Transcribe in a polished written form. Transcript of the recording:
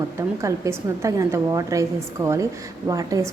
మొత్తం కలిపేసుకున్న తగినంత వాటర్ వేసేసుకోవాలి. వాటర్.